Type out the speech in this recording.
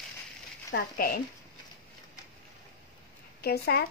Và kẽm, keo sáp.